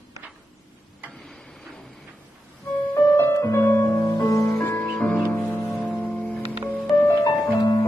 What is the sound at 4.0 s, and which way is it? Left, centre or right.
Music, left.